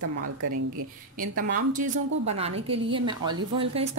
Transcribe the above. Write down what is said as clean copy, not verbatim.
इस्तेमाल करेंगे। इन तमाम चीज़ों को बनाने के लिए मैं ऑलिव ऑयल का।